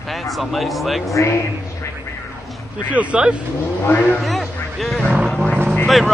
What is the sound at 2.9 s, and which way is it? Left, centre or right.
Speech, centre.